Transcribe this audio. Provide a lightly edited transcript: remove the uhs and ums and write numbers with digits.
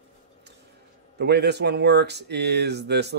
The way this one works is this